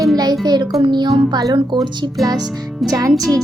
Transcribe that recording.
লাইফে এরকম নিয়ম পালন করছি, প্লাস জানছি।